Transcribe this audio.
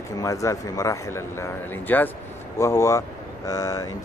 ما زال في مراحل الإنجاز، وهو.